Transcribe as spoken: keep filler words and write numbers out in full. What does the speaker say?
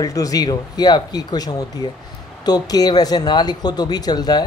To zero, ये आपकी equation होती है। तो के वैसे ना लिखो तो भी चलता है।